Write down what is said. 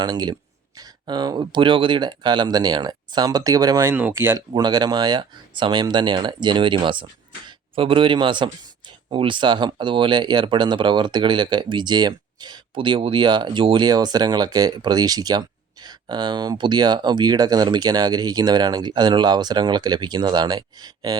ആണെങ്കിലും പുരോഗതിയുടെ കാലം തന്നെയാണ്. സാമ്പത്തികപരമായി നോക്കിയാൽ ഗുണകരമായ സമയം തന്നെയാണ് ജനുവരി മാസം. ഫെബ്രുവരി മാസം ഉത്സാഹം, അതുപോലെ ഏർപ്പെടുന്ന പ്രവർത്തികളിലൊക്കെ വിജയം, പുതിയ പുതിയ ജോലി അവസരങ്ങളൊക്കെ പ്രതീക്ഷിക്കാം. പുതിയ വീടൊക്കെ നിർമ്മിക്കാൻ ആഗ്രഹിക്കുന്നവരാണെങ്കിൽ അതിനുള്ള അവസരങ്ങളൊക്കെ ലഭിക്കുന്നതാണ്.